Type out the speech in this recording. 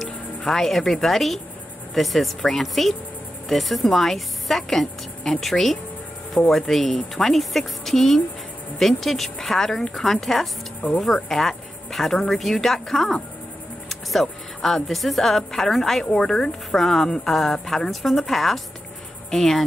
Hi everybody, this is Francie. This is my second entry for the 2016 Vintage Pattern Contest over at patternreview.com. So this is a pattern I ordered from Patterns from the Past, and